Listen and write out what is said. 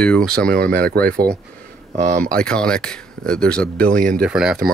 Semi-automatic rifle. Iconic. There's a billion different aftermarket.